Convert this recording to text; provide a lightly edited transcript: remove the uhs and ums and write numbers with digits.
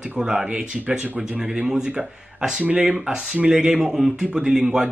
Particolare e ci piace quel genere di musica, assimileremo un tipo di linguaggio.